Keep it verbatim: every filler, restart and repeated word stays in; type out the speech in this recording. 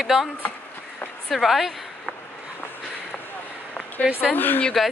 Don't survive. We're sending you guys.